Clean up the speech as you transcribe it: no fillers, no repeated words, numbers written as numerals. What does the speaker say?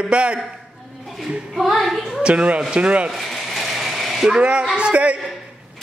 Get back. Come on. Turn around, turn around. Turn around, stay.